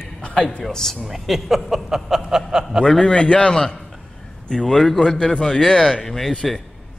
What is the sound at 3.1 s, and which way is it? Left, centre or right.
A man's voice, left.